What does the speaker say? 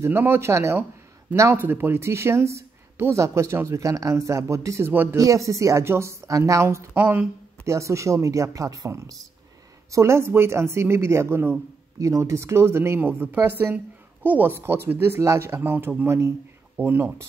The normal channel, now to the politicians? Those are questions we can answer, but this is what the EFCC had just announced on their social media platforms. So let's wait and see. Maybe they are going to disclose the name of the person who was caught with this large amount of money or not.